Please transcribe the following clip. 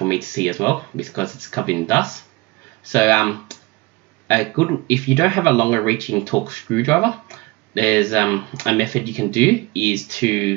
For me to see as well because it's covered in dust. So if you don't have a longer reaching Torx screwdriver, there's a method you can do is to